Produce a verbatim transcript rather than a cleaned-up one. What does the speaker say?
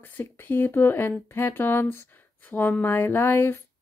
Toxic people and patterns from my life.